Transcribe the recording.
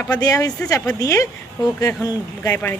চাপা দেওয়া হয়েছে, চাপা দিয়ে ওকে এখন গায়ে পানি।